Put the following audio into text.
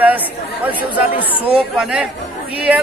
Pode ser usada em sopa, né? E ela